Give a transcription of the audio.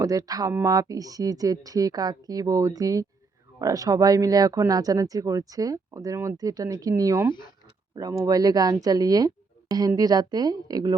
ওদের ঠাম্মা, পিসি, জেঠি, কাকি, বৌদি ওরা সবাই মিলে এখন নাচানাচি করছে। ওদের মধ্যে এটা নাকি নিয়ম, ওরা মোবাইলে গান চালিয়ে মেহেন্দি রাতে এগুলো।